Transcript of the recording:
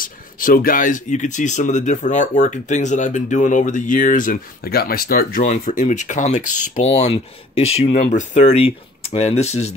So guys, you can see some of the different artwork and things that I've been doing over the years, and I got my start drawing for Image Comics Spawn issue number 30, and this is